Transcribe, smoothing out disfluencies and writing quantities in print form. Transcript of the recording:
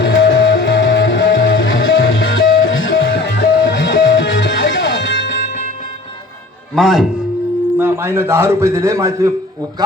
मायनं 10 रुपये दिले. माय तुझे उपकार.